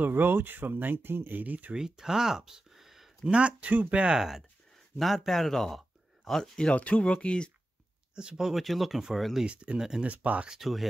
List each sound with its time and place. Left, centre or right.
0.0 s speech: right
1.7 s speech: centre
3.3 s speech: centre
4.9 s speech: centre
8.1 s speech: centre
9.5 s speech: centre
10.0 s speech: right
10.4 s speech: centre